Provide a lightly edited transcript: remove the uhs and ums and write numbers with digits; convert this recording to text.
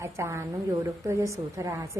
อาจารย์น้องโยดรยโสธรา